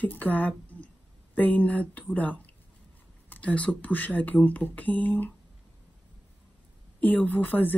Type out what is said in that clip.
Ficar bem natural. É só puxar aqui um pouquinho. E eu vou fazer.